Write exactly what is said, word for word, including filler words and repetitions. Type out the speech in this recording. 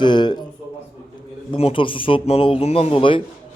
Bu motor su soğutmalı olduğundan dolayı.